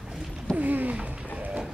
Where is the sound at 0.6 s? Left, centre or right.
Right.